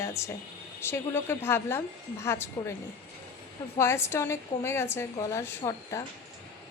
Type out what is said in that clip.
আছে, সেগুলোকে ভাবলাম ভাঁজ করে নিই। ভয়েসটা অনেক কমে গেছে, গলার স্বরটা।